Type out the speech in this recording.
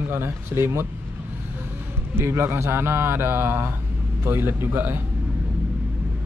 Kawan ya, selimut. Di belakang sana ada toilet juga ya.